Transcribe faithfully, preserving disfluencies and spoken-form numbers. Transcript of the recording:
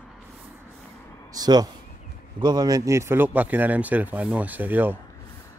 So, the government need to look back in at themselves and know, say, yo,